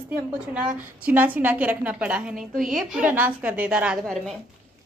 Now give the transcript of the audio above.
हमको छिना छिना छिना के रखना पड़ा है, नहीं तो ये पूरा नाश कर देता रात भर में।